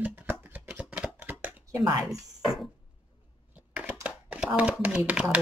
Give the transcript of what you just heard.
Que mais? Fala comigo, tarô.